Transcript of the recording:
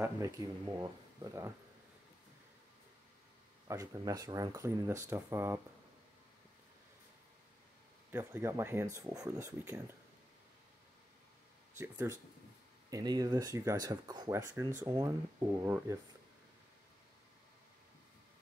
And make even more, but I've just been messing around cleaning this stuff up. Definitely got my hands full for this weekend. See if there's any of this you guys have questions on, or if